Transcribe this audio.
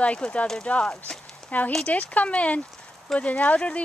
Like with other dogs. Now he did come in with an elderly